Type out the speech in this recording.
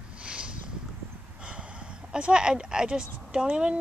That's why I just don't even.